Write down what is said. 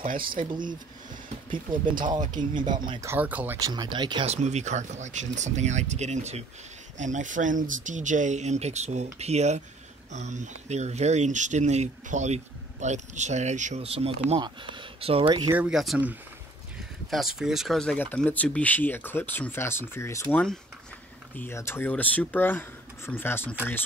Request, I believe. People have been talking about my car collection, my diecast movie car collection, something I like to get into. And my friends DJ and Pixel Pia, they were very interested, and I decided I'd show some of them off. So right here we got some Fast and Furious cars. I got the Mitsubishi Eclipse from Fast and Furious 1, the Toyota Supra from Fast and Furious